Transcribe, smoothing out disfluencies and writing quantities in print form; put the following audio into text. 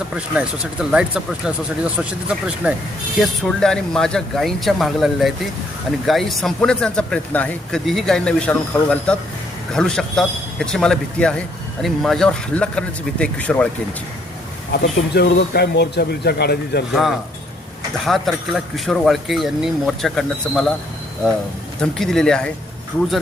प्रश्न आहे, सोसायटीचा लाईटचा प्रश्न आहे, सोसायटीचा स्वच्छतेचा प्रश्न आहे, हे सोडले आणि माझ्या गायींच्या मागं लागलेलं आहे ते. आणि गायी संपवण्याचा यांचा प्रयत्न आहे. कधीही गायींना विषाणू खाऊ घालतात, घालू शकतात, ह्याची मला भीती आहे आणि माझ्यावर हल्ला करण्याची भीती आहे किशोर वाळके यांची. आता तुमच्या विरोधात काय मोर्चा बिर्चा काढायची चर्चा आहे? हां, 10 तारखेला किशोर वाळके यांनी मोर्चा काढण्याचं मला धमकी दिलेली आहे. तू जर